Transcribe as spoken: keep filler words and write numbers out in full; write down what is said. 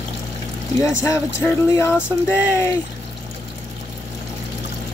You guys have a turtly awesome day.